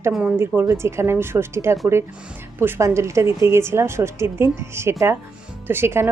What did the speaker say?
একটা মন্দির পড়বে যেখানে আমি ষষ্ঠী ঠাকুরের পুষ্পাঞ্জলিটা দিতে গিয়েছিলাম ষষ্ঠীর দিন, সেটা তো সেখানে।